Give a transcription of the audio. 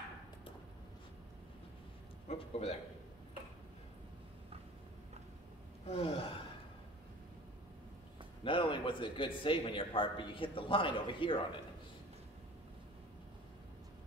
Whoop, over there. Not only was it a good save on your part, but you hit the line over here on it.